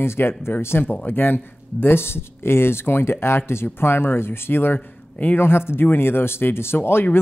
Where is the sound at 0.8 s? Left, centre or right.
Left.